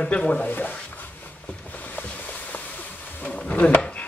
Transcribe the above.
Bɛɛ mɔgɔ na.